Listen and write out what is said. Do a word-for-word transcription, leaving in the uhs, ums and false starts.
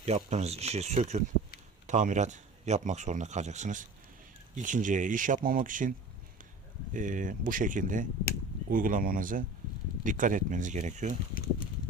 Yaptığınız işi söküp tamirat yapmak zorunda kalacaksınız. İkinciye iş yapmamak için e, bu şekilde uygulamanızı dikkat etmeniz gerekiyor.